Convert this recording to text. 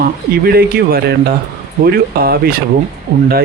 ഇവിടേക്ക് വരേണ്ട ഒരു ആവശ്യവും ഉണ്ടായി.